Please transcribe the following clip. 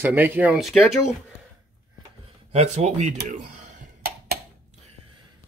So make your own schedule. That's what we do.